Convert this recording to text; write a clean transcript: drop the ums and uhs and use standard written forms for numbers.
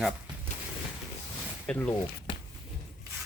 ครับ เป็นลูก